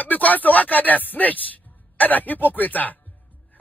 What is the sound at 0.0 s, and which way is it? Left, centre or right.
A man's voice, left.